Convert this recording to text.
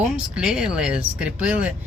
Склеїли, скріпили.